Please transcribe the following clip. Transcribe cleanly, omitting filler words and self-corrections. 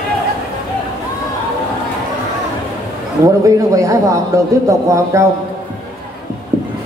Vận động viên đơn vị Hải Phòng được tiếp tục vào trong.